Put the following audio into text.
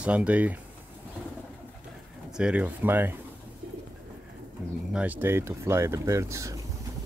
Sunday, 30 of May. Nice day to fly the birds.